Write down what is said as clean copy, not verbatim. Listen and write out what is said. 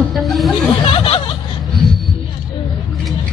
นะแม่